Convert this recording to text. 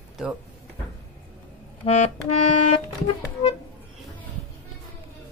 तो।